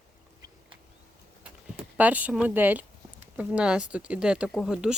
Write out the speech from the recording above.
Перша модель в нас тут іде такого дуже